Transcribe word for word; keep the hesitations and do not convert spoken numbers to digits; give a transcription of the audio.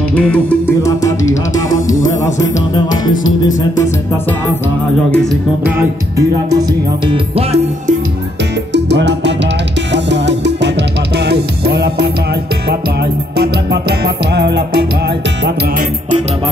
E lata de raiva, ela sentando é um absurdo e senta, senta, sarra, sarra, joga e se contrai, tira a calcinha do vai. Olha pra trás, pra trás, pra trás, pra trás, olha pra trás, pra trás, pra trás, pra trás, pra trás, olha pra trás, pra trás, pra trás.